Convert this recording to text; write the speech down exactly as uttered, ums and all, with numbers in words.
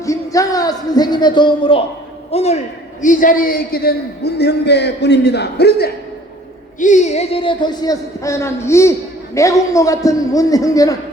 김장하 선생님의 도움으로 오늘 이 자리에 있게 된 문형배 군입니다. 그런데 이 예전의 도시에서 태어난 이 매국노 같은 문형배는